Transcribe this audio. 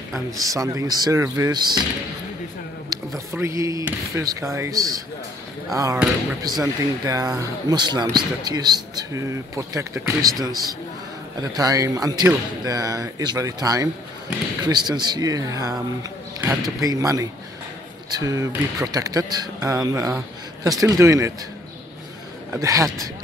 And Sunday service. The three first guys are representing the Muslims that used to protect the Christians at the time until the Israeli time. Christians had to pay money to be protected, and they're still doing it. The hat.